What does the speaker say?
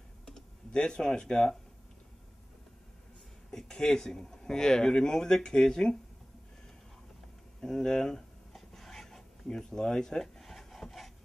This one has got a casing. Yeah. You remove the casing and then you slice it.